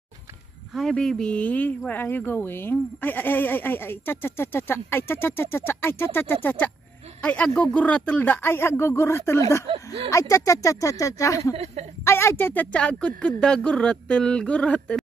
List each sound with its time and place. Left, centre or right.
0.7 s a woman's voice: centre; by 12.6 s left
12.7 s speech: centre